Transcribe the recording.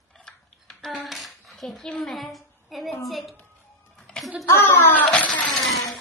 Çekeyim mi? Evet, çek. Tutup Aa.